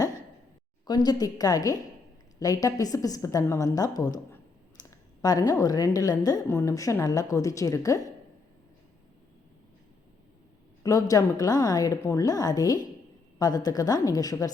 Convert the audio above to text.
கொஞ்சம் திக்காகி லைட்டாக பிசு பிசுப்பு தன்மை வந்தால் போதும். பாருங்கள், ஒரு 2லேருந்து 3 நிமிஷம் நல்லா கொதிச்சு இருக்குது. குலோப் ஜாமுக்கெலாம் எடுப்போம்ல, அதே பதத்துக்கு தான் நீங்கள் சுகர்.